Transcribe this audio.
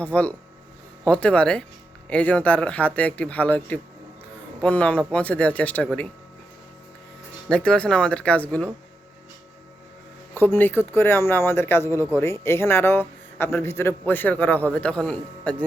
সফল হতে পারে, এই জন্য তার হাতে একটি ভালো একটি পণ্য আমরা পৌঁছে দেওয়ার চেষ্টা করি। দেখতে পাচ্ছেন আমাদের কাজগুলো খুব নিখুঁত করে আমরা আমাদের কাজগুলো করি। এখানে আরও আপনার ভিতরে পরিষ্কার করা হবে, তখন।